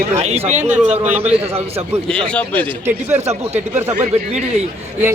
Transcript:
అయిపోయింది. సబ్బు 200 సబ్బు. ఏ సబ్బు ఇది? టెడ్డి పేరు సబ్బు, టెడ్డి పేరు సబ్బు అని పెట్టి వీడి.